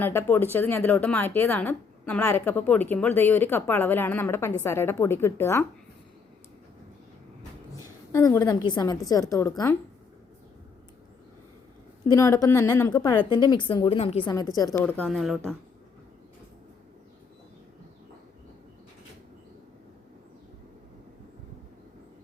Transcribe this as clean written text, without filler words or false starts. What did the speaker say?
കേട്ടോ പൊടിച്ചത് ഞാൻ ഇതിലോട്ട് മാറ്റിയതാണ്. നമ്മൾ അരക്കപ്പ് പൊടിക്കുമ്പോൾ ഇതേ ഒരു കപ്പ് അളവിലാണ് നമ്മുടെ പഞ്ചസാരയുടെ പൊടി കിട്ടുക. അതും കൂടി നമുക്ക് ഈ സമയത്ത് ചേർത്ത് കൊടുക്കാം. ഇതിനോടൊപ്പം തന്നെ നമുക്ക് പഴത്തിന്റെ മിക്സും കൂടി നമുക്ക് ഈ സമയത്ത് ചേർത്ത് കൊടുക്കാവുന്നേ ഉള്ളൂ കേട്ടോ.